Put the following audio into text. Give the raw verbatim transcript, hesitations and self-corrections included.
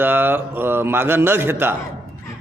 मागं न घेता.